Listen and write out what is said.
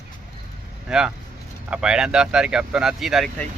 હા, આ ભાઈડા 10 તારીખે હપ્તો ના તારીખ થઈ.